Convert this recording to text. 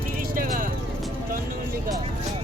30 টাকা চন্দ্রমল্লিকা।